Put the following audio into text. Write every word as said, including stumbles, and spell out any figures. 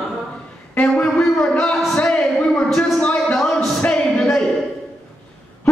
And when we were not saved, we were just like the unsaved today.